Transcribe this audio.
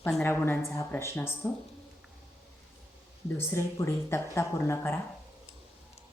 15 गुणांचा हा प्रश्न असतो. दुसरे, पुढील तक्ता पूर्ण करा.